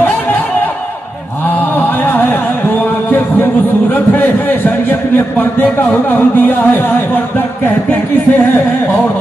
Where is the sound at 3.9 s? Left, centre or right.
Left.